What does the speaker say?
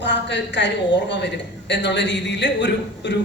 ആ കാര്യം ഓർമ്മ വരും എന്നുള്ള രീതിയിൽ ഒരു ഒരു.